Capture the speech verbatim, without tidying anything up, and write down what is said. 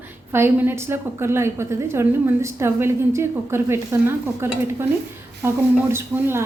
Five మినిట్స్లో కుక్కర్లో అయిపోతుంది. చూడండి, ముందు స్టవ్ వెలిగించి కుక్కర్ పెట్టుకున్నా. కుక్కర్ పెట్టుకొని ఒక మూడు స్పూన్ల.